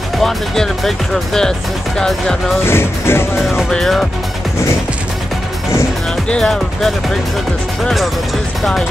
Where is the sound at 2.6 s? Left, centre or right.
Left.